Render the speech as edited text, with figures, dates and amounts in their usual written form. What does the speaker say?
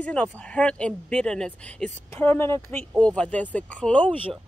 Of hurt and bitterness is permanently over. There's a closure.